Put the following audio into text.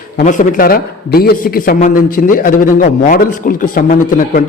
నమస్తే మిత్రులారా, డిఎస్సికి సంబంధించింది, అదేవిధంగా మోడల్ స్కూల్కి సంబంధించినటువంటి.